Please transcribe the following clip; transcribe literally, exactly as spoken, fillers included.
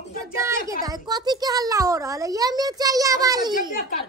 के दाई के दाई कथी के हल्ला हो रहल है ये मिर्चैया वाली?